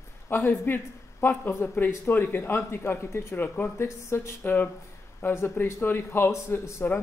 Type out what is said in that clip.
I have built part of the prehistoric and antique architectural context, such as the prehistoric house